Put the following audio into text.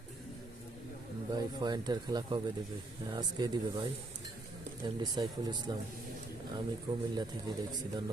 ভাই পয়েন্টের খেলা কবে দেবে? হ্যাঁ, আজকে দিবে ভাই। এমডি সাইফুল ইসলাম, আমি কুমিল্লা থেকে দেখছি, ধন্যবাদ।